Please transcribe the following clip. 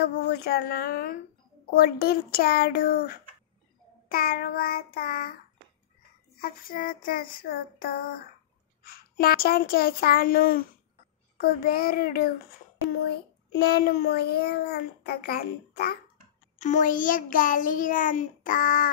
భోజనం వడ్డించాడు. తర్వాత అప్సరసతో నాట్యం చేశాను. కుబేరుడు నేను మొయ్యలంతకంత మొయ్యగలిగినంత.